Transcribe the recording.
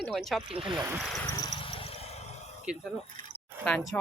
นวลชอบกินขนม กินซะลูกตาลชอบ